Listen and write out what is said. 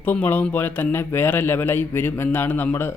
ഉപ്പും മുളകും പോലെ തന്നെ വേറെ ലെവലായി വരും എന്നാണ് നമ്മുടെ.